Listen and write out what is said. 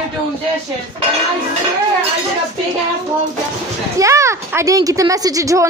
Doing dishes, and I swear I did a big ass load yesterday. Yeah, I didn't get the message until.